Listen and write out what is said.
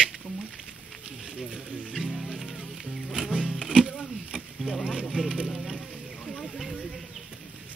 ¿Cómo es?